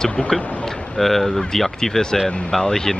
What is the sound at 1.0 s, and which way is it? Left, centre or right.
Speech, centre.